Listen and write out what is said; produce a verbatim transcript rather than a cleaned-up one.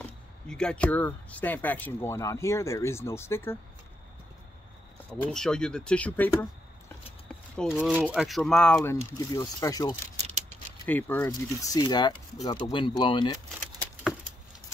You got your stamp action going on here. There is no sticker. I will show you the tissue paper. Go a little extra mile and give you a special paper if you can see that without the wind blowing it.